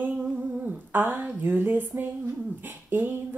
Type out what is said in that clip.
Are you listening? In